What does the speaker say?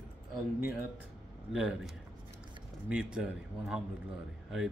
ال100 لاري، 100 لاري، 100 لاري. هاي.